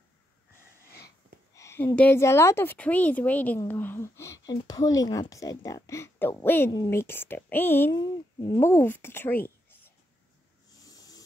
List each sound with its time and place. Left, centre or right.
0.8 s sniff: left
1.5 s speech: centre
10.8 s a sound: centre